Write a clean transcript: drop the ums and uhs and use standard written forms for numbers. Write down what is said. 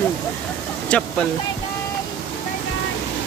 चप्पल।